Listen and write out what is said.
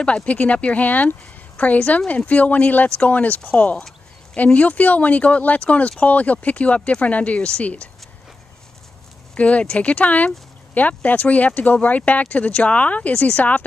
By picking up your hand, praise him, and feel when he lets go on his poll. And you'll feel when he lets go on his poll, he'll pick you up different under your seat. Good. Take your time. Yep, that's where you have to go right back to the jaw. Is he soft?